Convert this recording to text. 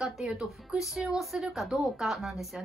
かっていうと、復習をするかどうかなんですよね。